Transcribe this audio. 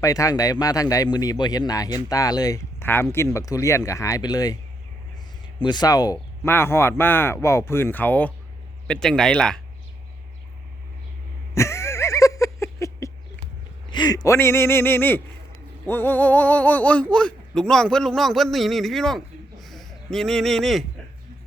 ไปทางใดมาทางใดมื้อนี้บ่เห็นหน้าเห็นตาเลย ถามกินบักทุเรียนก็หายไปเลย มื้อเช้ามาฮอดมาเว้าพื้นเขา เป็นจั่งใดล่ะ โอ้ นี่ นี่ โอ้ย โอ้ย โอ้ย ลูกน้องเพิ่น ลูกน้องเพิ่น นี่ นี่ พี่น้อง นี่ นี่ นี่ นี่